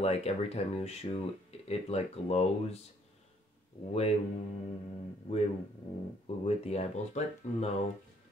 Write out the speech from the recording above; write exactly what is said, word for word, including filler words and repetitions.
Like every time you shoot, it like glows with, with, with the eyeballs, but no.